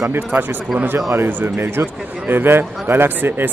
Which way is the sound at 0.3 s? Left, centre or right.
Right.